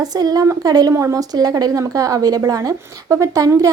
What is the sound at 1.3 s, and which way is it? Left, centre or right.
A woman's voice, right.